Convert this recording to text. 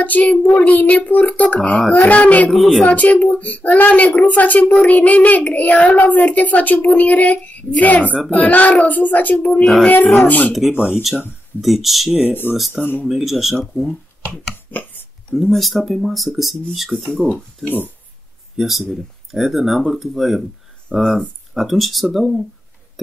Face burine portocalii. Ăla negru face burine negre, iar ăla verde face burine verzi, ăla roșu face burine roșii. Eu mă întreb aici de ce ăsta nu merge așa cum. Nu mai sta pe masă, că se mișcă, te rog, te rog. Ia să vedem. Add a number to variable. Atunci să dau.